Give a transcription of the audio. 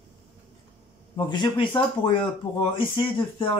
Donc j'ai pris ça pour essayer de faire.